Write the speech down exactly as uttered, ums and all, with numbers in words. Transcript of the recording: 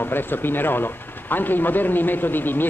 Presso Pinerolo, anche i moderni metodi di.